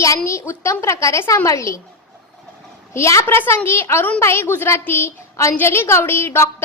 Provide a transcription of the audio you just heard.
यांनी उत्तम प्रकारे सांभाळली. या प्रसंगी अरुणभाई गुजराती, अंजली गवडी, डॉ.